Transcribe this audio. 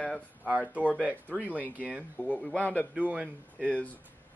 Have our Thorbeck 3-link in. What we wound up doing is